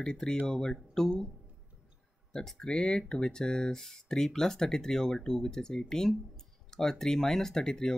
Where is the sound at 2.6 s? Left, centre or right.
Centre.